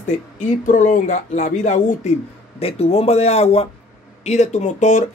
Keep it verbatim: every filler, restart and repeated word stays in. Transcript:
Y prolonga la vida útil de tu bomba de agua y de tu motor.